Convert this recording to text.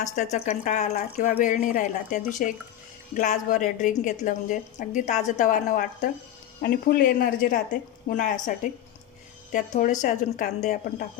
नाश्त्याचा कंटाळा आला किंवा वेळ नाही राहिला, त्या दिवशी एक ग्लासभर हे ड्रिंक घेतलं म्हणजे अगदी ताजंतवानं वाटतं आणि फुल एनर्जी राहते उन्हाळ्यासाठी. त्यात थोडेसे अजून कांदे आपण टाकू.